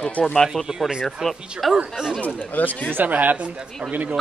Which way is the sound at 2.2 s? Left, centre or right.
Left.